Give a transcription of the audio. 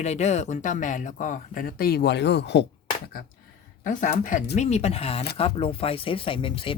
Rider Ultraman แล้วก็ Dynasty Warrior 6 นะครับ ทั้ง 3 แผ่นไม่มีปัญหานะครับ ลงไฟล์ save ใส่ mem save.